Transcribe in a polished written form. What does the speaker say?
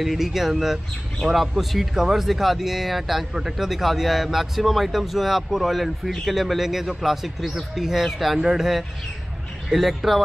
LED के अंदर। और आपको सीट कवर्स दिखा दिए हैं, टैंक प्रोटेक्टर दिखा दिया है। मैक्सिमम आइटम्स जो हैं आपको रॉयल एनफील्ड के लिए मिलेंगे, जो क्लासिक 350 है, स्टैंडर्ड है, इलेक्ट्रा।